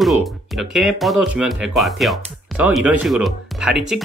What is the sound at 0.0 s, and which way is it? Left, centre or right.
Speech, centre.